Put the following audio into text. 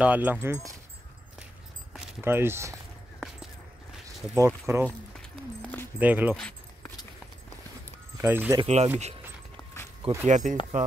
डाल रहा हूँ गाइस, सपोर्ट करो। देख लो गाइस, देख लो अभी कुतिया थी।